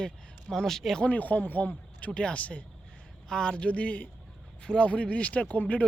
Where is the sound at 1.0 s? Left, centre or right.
Left.